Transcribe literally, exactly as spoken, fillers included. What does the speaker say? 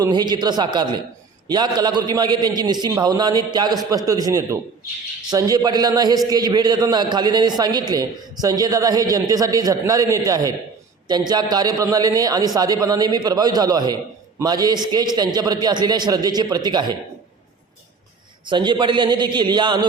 हे चित्र साकारले. या कलाकृतीमागे त्यांची निस्सीम भावना आणि त्याग स्पष्ट दिसून येतो. संजय पाटील यांना हे स्केच भेट देताना खालिद यांनी सांगितले, संजय दादा हे जनतेसाठी झटणारे नेते आहेत. त्यांच्या कार्यप्रणालीने आणि साधेपणाने मी प्रभावित झालो आहे. माझे हे स्केच त्यांच्याप्रती असलेल्या श्रद्धेचे प्रतीक आहे. संजय पाटील यांनी देखील या अनोख्या.